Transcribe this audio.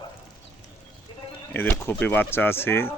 এদের খোপে বাচ্চা আছে।